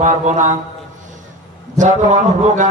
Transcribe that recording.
পারবো না। যত মানুষ।